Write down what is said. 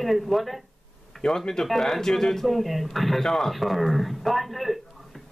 What? You want me to ban you, dude? Come on. Bind who?